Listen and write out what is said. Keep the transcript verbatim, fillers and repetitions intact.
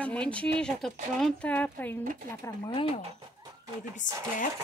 Gente, já tô pronta pra ir lá pra mãe, ó. Vou ir de bicicleta.